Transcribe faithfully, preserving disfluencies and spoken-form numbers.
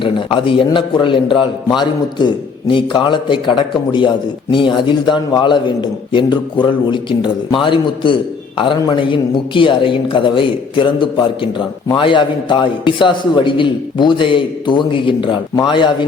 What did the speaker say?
அது என்ன குரல் என்றால், மாரிமுத்து, நீ காலத்தை கடக்க முடியாது, நீ அதில்தான் வாழ வேண்டும் என்று குரல் ஒலிக்கின்றது. மாரிமுத்து அரண்மனையின் முக்கிய அறையின் கதவை திறந்து பார்க்கின்றான். மாயாவின் தாய் பிசாசு வடிவில் பூஜையை துவங்குகின்றாள். மாயாவின்.